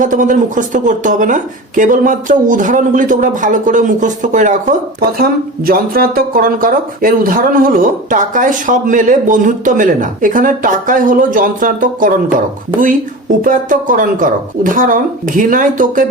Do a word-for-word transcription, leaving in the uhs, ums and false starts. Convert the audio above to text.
তোমাদের মুখস্থ করতে হবে না, কেবলমাত্র উদাহরণগুলি তোমরা ভালো করে মুখস্থ করে রাখো। প্রথম, যন্ত্রণাত্মক করণকারক। এর উদাহরণ হলো টাকায় সব মেলে, বন্ধুত্ব মেলে না। এখানে টাকায় হলো যন্ত্রণাত্মক করণকারক। দুই, উপায়াত্মক করণকারক। উদাহরণ, ঘৃণায় তোকে।